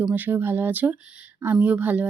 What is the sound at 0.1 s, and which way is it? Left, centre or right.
Speech, right.